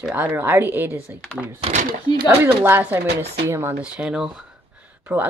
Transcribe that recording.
I don't know. I already ate his like ears. Yeah, that'll be the last time you're gonna see him on this channel. Bro, I